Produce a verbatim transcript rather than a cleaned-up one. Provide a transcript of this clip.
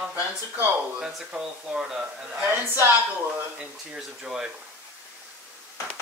Pensacola. Pensacola, Florida, and I'm Pensacola. in tears of joy.